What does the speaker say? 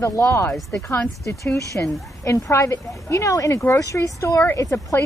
The laws, the Constitution, in private, you know, in a grocery store, it's a place.